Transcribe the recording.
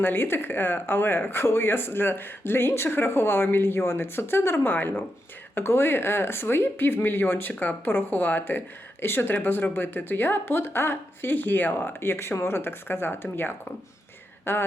Аналітик, але коли я для інших рахувала мільйони, то це нормально. А коли свої півмільйончика порахувати, і що треба зробити, то я подофігела, якщо можна так сказати, м'яко.